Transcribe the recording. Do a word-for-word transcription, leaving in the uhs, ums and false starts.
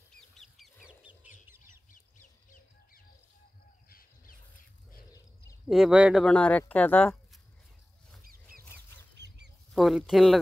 ये बेड बना रखा था, पॉलीथीन।